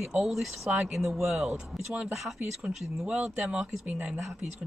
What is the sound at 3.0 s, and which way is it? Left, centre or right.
Speech, centre.